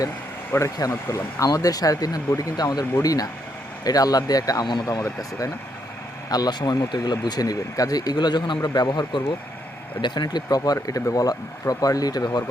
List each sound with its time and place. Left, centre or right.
0.8 s speech: left
4.6 s speech: left
4.9 s speech: left
6.3 s speech: left
8.1 s speech: left